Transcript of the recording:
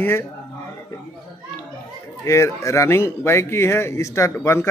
है, ये running bike ही है, स्टार्ट बंद।